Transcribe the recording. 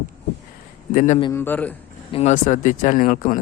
ഇതിന്റെ മിമ്പർ നിങ്ങൾ ശ്രദ്ധിച്ചാൽ നിങ്ങൾക്ക്.